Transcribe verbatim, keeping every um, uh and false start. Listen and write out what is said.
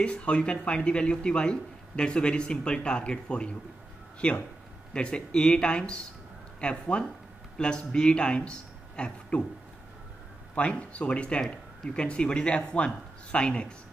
How you can find the value of the y? That's a very simple target for you. Here, that's a a times f one plus b times f two. Fine. So what is that? You can see what is f one? Sin x.